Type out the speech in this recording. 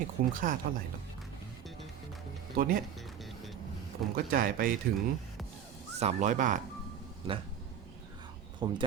คุ้มค่าเท่าไหร่หรอก ตัวเนี้ย ผมก็จ่ายไปถึง 300 บาทนะ ผมจะ